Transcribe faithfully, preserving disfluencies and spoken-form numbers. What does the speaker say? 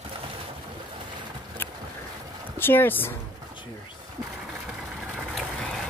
Cheers. Cheers.